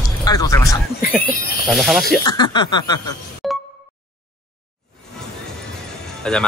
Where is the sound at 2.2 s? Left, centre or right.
Centre.